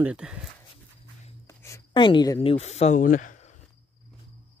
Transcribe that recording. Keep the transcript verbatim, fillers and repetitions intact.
I need a new phone.